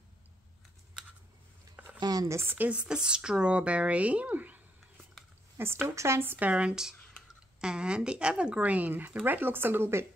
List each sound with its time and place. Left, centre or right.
2.0 s speech: right
2.4 s speech: right
2.7 s speech: centre
5.6 s speech: right
6.5 s speech: centre; by 10.0 s right